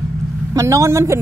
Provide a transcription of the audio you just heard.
มันนอนมันขึ้น